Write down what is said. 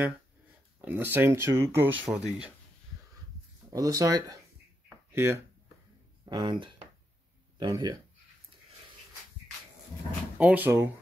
And the same too goes for the other side, here and down here. Also,